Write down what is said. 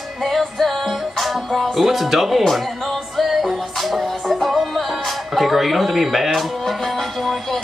Ooh, it's a double one. Okay, girl, you don't have to be in bad.